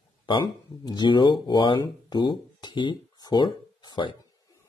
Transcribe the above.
পাম 0, 1, 2, 3, 4, 5।